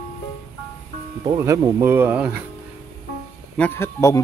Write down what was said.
Tốt là hết mùa mưa, ngắt hết bông.